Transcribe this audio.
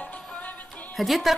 هذه.